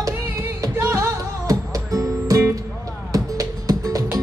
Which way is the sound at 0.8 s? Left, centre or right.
Right.